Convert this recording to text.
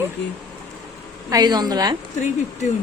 500? 350.